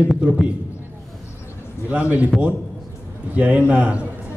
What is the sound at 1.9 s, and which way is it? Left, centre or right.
Speech, right.